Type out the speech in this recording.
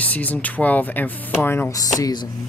Season 12 and final season.